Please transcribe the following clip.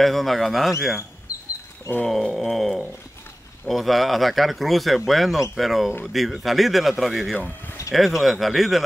Es una ganancia. O a sacar cruces buenos, pero salir de la tradición. Eso de salir de la